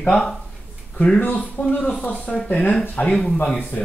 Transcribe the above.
우리가 글로 손으로 썼을 때는 자유분방했어요.